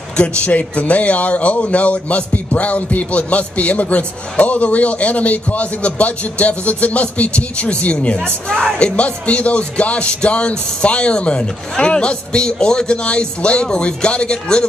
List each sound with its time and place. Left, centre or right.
0.2 s speech: left
8.7 s speech: left